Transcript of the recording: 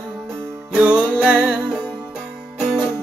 Your lamb.